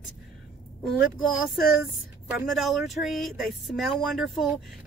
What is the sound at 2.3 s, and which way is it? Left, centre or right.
Speech, centre.